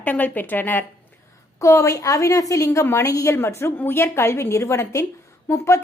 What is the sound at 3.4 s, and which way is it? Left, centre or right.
A woman's voice, left.